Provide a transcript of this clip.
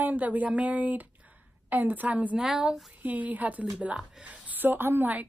That we got married and the time is now, he had to leave a lot. So I'm like,